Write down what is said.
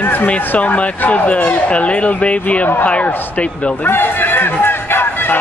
Reminds me so much of the little baby Empire State Building.